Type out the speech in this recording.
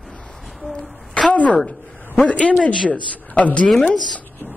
Covered with images of demons.